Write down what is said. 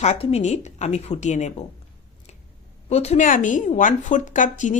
7 minute আমি ফুটিয়ে নেব। প্রথমে আমি 1/4 কাপ চিনি।